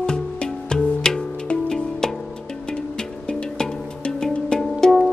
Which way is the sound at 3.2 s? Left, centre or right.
Centre.